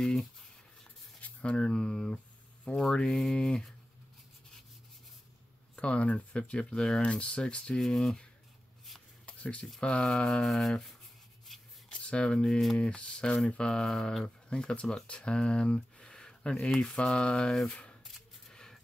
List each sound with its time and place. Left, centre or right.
0.0 s speech: centre
1.2 s speech: left
5.8 s speech: left
7.8 s speech: centre
9.2 s a sound: left
9.8 s speech: centre
11.9 s speech: left
18.5 s a sound: centre